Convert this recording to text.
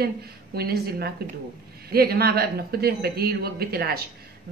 وينزل معاكم الدهون. دي يا جماعة بقى بناخدها بديل وجبة العشاء.